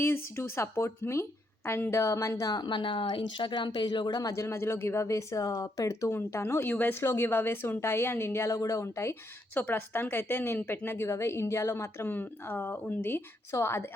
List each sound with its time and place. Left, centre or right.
0.0 s a woman's voice: left
4.3 s a woman's voice: left
6.1 s a woman's voice: left
9.7 s a woman's voice: left
11.0 s a woman's voice: left
12.0 s a woman's voice: left